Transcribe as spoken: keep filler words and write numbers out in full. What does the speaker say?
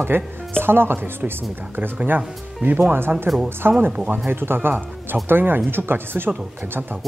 산화가 될 수도 있습니다. 그래서 그냥 밀봉한 상태로 상온에 보관해 두다가 적당량 이 주까지 쓰셔도 괜찮다고.